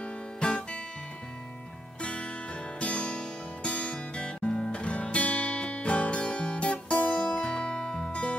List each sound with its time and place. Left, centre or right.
0.0 s guitar: left
2.0 s music: left